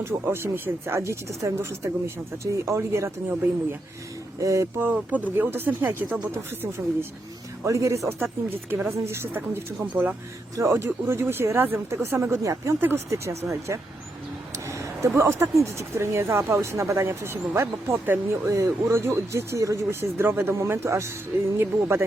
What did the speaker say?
8 miesięcy, a dzieci dostają do 6 miesiąca, czyli Oliwiera to nie obejmuje. Po drugie, udostępniajcie to, bo to wszyscy muszą wiedzieć. Oliwier jest ostatnim dzieckiem razem z jeszcze z taką dziewczynką Pola, które urodziły się razem tego samego dnia, 5 stycznia, słuchajcie. To były ostatnie dzieci, które nie załapały się na badania przesiewowe, bo potem dzieci rodziły się zdrowe do momentu, aż nie było badań.